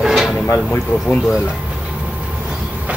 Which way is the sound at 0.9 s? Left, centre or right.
Left.